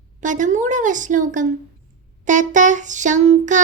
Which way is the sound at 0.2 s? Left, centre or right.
Right.